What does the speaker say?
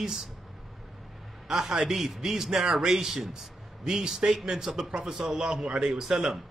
Ahadith, these narrations, these statements of the Prophet sallallahu alaihi wasallam.